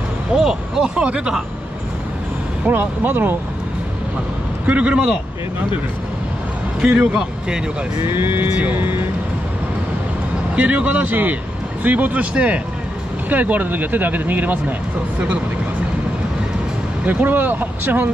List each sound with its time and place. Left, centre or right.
0.4 s speech: centre
0.9 s speech: right
2.7 s speech: right
4.6 s speech: right
6.8 s speech: right
7.2 s speech: centre
8.0 s speech: right
8.4 s speech: right
8.7 s speech: right
10.5 s speech: right
17.0 s speech: right